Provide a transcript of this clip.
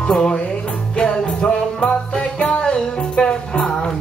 Så enkelt som att sträcka ut en hand.